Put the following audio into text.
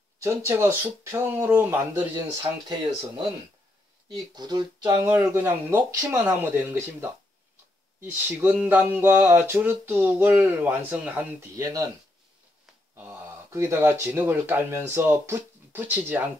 전체가 수평으로 만들어진 상태에서는 이 구들장을 그냥 놓기만 하면 되는 것입니다. 이 식은담과 주루뚝을 완성한 뒤에는 거기다가 진흙을 깔면서 붙이지 않고.